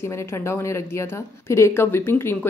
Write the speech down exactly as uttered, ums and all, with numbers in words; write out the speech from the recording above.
मैंने ठंडा होने रख दिया था। फिर एक cup whipping cream को।